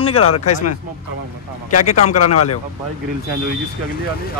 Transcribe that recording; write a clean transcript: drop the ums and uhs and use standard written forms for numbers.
नहीं करा रखा इसमें? क्या क्या काम कराने वाले हो? अब भाई ग्रिल चेंज होगी इसकी अगली वाली।